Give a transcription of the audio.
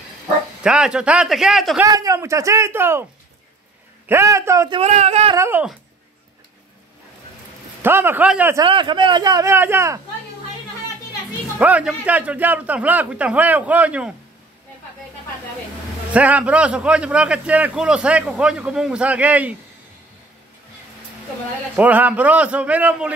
Chacho, estate quieto, coño, muchachito. Quieto, tiburón, agárralo. Toma, coño, la chalaca, mira allá, mira allá. Coño, muchacho, el diablo tan flaco y tan feo, coño. Ese jambroso, coño, pero que tiene el culo seco, coño, como un zaguey. Por jambroso, mira.